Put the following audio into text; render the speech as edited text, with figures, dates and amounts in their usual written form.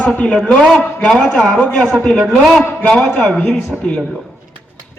लढलो, गावाच्या आरोग्यासाठी लढलो, गावाच्या विहिरीसाठी लढलो.